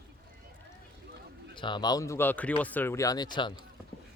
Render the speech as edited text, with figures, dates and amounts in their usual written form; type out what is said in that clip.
자, 마운드가 그리웠을 우리 안해찬.